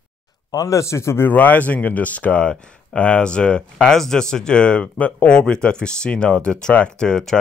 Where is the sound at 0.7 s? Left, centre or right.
Left.